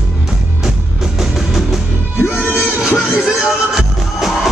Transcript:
You ready to get crazy?